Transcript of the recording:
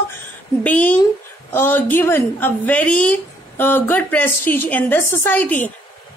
being given a very good prestige in the society.